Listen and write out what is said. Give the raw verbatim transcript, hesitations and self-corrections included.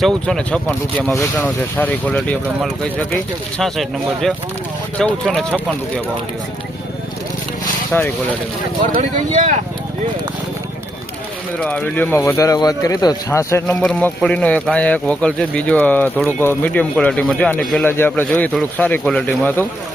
ચૌદસો ને છપ્પન રૂપિયામાં વેચાણો છે. સારી ક્વોલિટી આપણે માલ કહી શકીએ. છાસઠ નંબર છે, ચૌદસો ને છપ્પન રૂપિયા ભાવ છે, સારી ક્વોલિટીમાં. મિત્રો, આ વિડીયોમાં વધારે વાત કરીએ તો છાસઠ નંબર મગફળીનો એક અહીંયા એક વકલ છે, બીજો અ, થોડુંક મીડિયમ ક્વોલિટીમાં છે. આની પહેલાં જે આપણે જોઈએ થોડુંક સારી ક્વોલિટીમાં હતું.